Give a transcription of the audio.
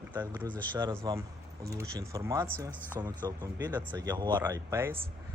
Так, друзі, ще раз вам озвучу інформацію стосовно цього автомобіля. Це Jaguar I-Pace.